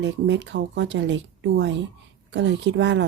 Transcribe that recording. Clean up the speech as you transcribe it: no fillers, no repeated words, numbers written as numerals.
ล็กเม็ดเขาก็จะเล็กด้วย ก็เลยคิดว่าเรา